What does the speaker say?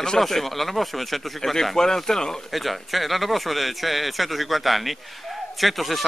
L'anno prossimo è 150 È del anni. 49. Eh già, cioè, l'anno prossimo c'è 150 anni, 160.